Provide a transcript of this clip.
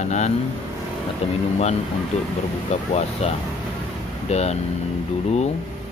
Makanan atau minuman untuk berbuka puasa. Dan dulu.